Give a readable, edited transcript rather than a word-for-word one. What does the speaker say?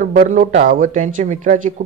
बरलोटा व त्यांचे मित्राचे.